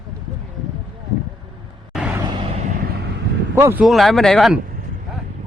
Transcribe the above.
ความสูงหลายมาไหนวัน?